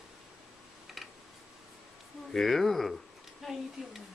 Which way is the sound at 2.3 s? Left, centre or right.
Centre.